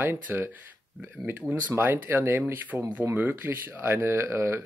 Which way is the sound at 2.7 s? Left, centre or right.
Centre.